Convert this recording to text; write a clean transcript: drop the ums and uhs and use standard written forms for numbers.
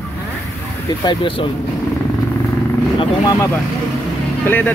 55 years old. Akong mama ba? Pila edad?